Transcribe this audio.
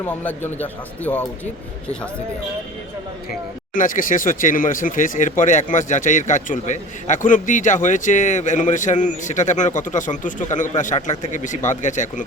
মামলার জন্য যা শাস্তি হওয়া উচিত সেই শাস্তি দেওয়া উচিত। আজকে শেষ হচ্ছে এনুমারেশন ফেজ, এরপরে এক মাস যাচাইয়ের কাজ চলবে। এখন অবধি যা হয়েছে এনুমারেশন, সেটাতে আপনারা কতটা সন্তুষ্ট? কেন প্রায় 60 লাখ থেকে বেশি বাদ গেছে এখন।